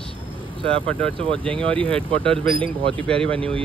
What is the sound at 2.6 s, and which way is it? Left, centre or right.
Speech, centre.